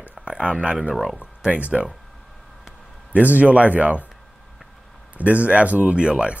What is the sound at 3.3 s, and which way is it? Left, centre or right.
Speech, right.